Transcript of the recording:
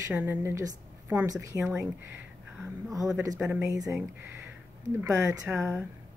And just forms of healing. All of it has been amazing. But